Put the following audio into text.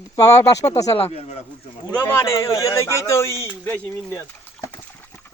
বাবা বাঁশপাতা চালা। পুরো মানে ওই লেগেই তো ওই বেশি মিনিট।